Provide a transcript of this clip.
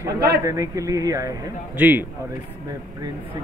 आशीर्वाद देने के लिए ही आए हैं जी। और इसमें प्रिंस।